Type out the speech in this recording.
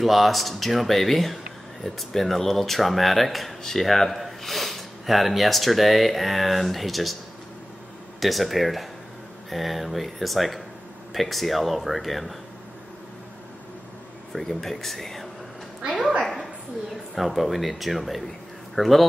Lost Juno Baby. It's been a little traumatic. She had him yesterday and he just disappeared. And it's like Pixie all over again. Freaking Pixie. I know where Pixie is. No, but we need Juno Baby. Her little